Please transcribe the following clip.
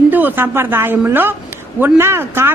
హిందూ సంప్రదాయంలో ఉన్న.